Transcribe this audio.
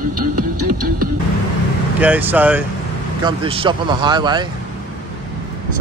Okay, so come to this shop on the highway.